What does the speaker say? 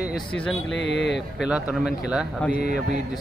इस सीज़न के लिए ये पहला टूर्नामेंट खेला। अभी अभी।